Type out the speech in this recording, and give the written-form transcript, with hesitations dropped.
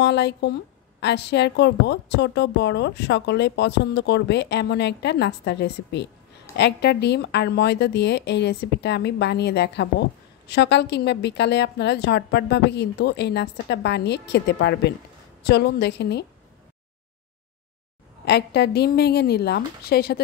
আলাইকুম। আজ শেয়ার করব ছোট বড় সকলেই পছন্দ করবে এমন একটা নাস্তার রেসিপি। একটা ডিম আর ময়দা দিয়ে এই রেসিপিটা আমি বানিয়ে দেখাবো। সকাল কিংবা বিকালে আপনারা ঝটপটভাবে কিন্তু এই নাস্তাটা বানিয়ে খেতে পারবেন। চলুন দেখে নিই। একটা ডিম ভেঙে নিলাম, সেই সাথে।